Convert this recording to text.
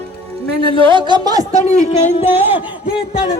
مینوں لوک مستنی کہندے، جیتن۔